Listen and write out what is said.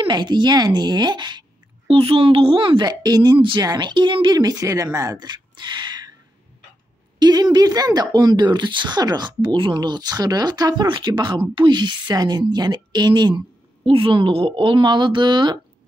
Deməkdir? Yəni uzunluğun və enin cəmi 21 metr eləməlidir. 21-dən də 14-ü çıxırıq, bu uzunluğu çıxırıq. Tapırıq ki, baxın, bu hissənin, yəni enin uzunluğu olmalıdır.